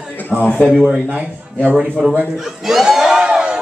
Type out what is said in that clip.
February 9th. Y'all ready for the record? Yeah.